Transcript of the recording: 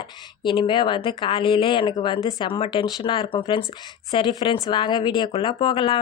இனிமேல் வந்து காலையிலே எனக்கு வந்து செம்ம டென்ஷனாக இருக்கும் ஃப்ரெண்ட்ஸ். சரி ஃப்ரெண்ட்ஸ், வாங்க வீடியோக்குள்ளே போகலாம்.